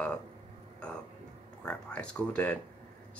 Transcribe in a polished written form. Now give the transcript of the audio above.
Crap, High School of the Dead.